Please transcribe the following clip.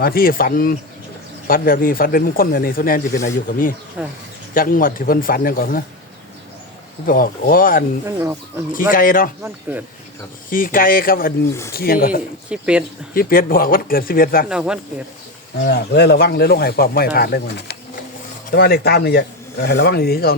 มาที่ฝันแบบนี้ฝันเป็นมงคลแบบนี้ส่วนใหญ่จะเป็นอายุก็มี ค่ะ จักงวดที่เพิ่นฝันหยังก่อนนะมันไปออกโอ้อัน มันออก ขี้ไก่เนาะ วันเกิด ขี้ไก่กับอันขี้หยังก่อน ขี้เป็ด ขี้เป็ดบอกวันเกิด11ซะ มันออกวันเกิด เออเลยระวังเลยลงให้ความไม่พลาดเลยมันแต่ว่าเลขตามนี่อย่าให้ระวังดีๆคือเอา